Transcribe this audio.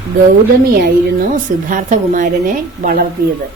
ഗൗതമിയായിരുന്നു സിദ്ധാർത്ഥകുമാരനെ വളർത്തിയത്.